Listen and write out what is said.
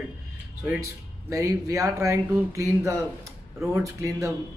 So it's very, we are trying to clean the roads, clean the